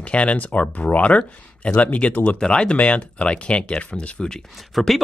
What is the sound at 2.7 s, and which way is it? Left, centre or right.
Speech, left.